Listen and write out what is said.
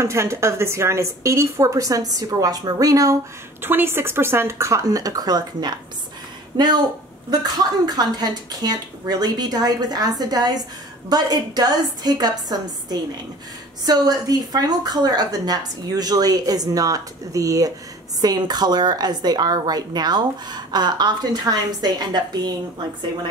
Content of this yarn is 84% superwash merino, 26% cotton acrylic neps. Now, the cotton content can't really be dyed with acid dyes, but it does take up some staining. So the final color of the neps usually is not the same color as they are right now. Oftentimes they end up being, like say when I